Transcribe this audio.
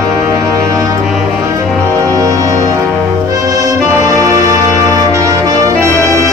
(no speech)